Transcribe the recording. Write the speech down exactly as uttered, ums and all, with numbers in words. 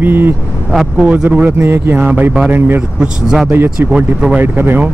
भी आपको ज़रूरत नहीं है कि हाँ भाई बार एंड मेयर कुछ ज़्यादा ही अच्छी क्वालिटी प्रोवाइड कर रहे हो।